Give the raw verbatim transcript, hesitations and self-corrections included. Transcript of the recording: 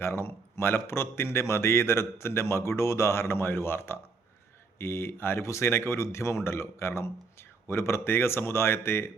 കാരണം മലപ്പുറത്തിന്റെ മതേതരത്തിന്റെ മകുടോദാഹരണമായൊരു വാർത്ത. ഈ ആരിഫ് ഹുസൈനൊക്കെ ഒരു ഉദ്യമമുണ്ടല്ലോ. കാരണം ഒരു പ്രത്യേക സമുദായത്തെ.